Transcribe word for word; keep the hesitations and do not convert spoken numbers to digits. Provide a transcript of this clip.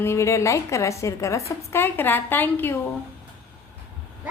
आणि video like करा, share करा, सबस्क्राईब करा. Thank you.